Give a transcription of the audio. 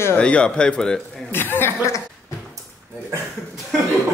Hey, you gotta pay for that.